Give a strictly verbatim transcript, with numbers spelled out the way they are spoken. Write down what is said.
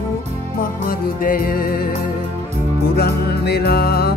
මහරුදය පුරන් වෙලා.